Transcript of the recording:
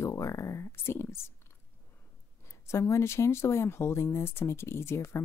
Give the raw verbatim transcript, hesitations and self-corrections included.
Your seams. So I'm going to change the way I'm holding this to make it easier for